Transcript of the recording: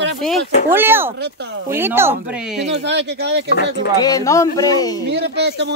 Sí, Julio. Julito. ¿Qué nombre? No sabe que cada vez que se... ¿Qué nombre? Mire, pues, cómo.